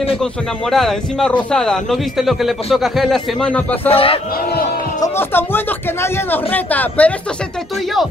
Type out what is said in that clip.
Viene con su enamorada, encima rosada. ¿No viste lo que le pasó a Cajel la semana pasada? Somos tan buenos que nadie nos reta, pero esto es entre tú y yo.